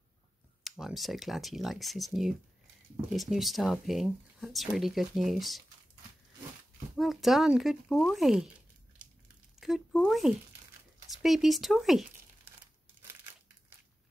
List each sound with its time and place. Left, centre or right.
0.7 s speech: centre
7.0 s speech: centre
9.6 s speech: centre